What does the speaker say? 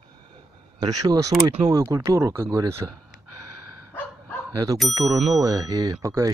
Решил освоить новую культуру, как говорится. Эта культура новая, и пока